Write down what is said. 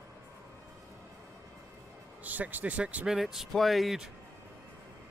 66 minutes played.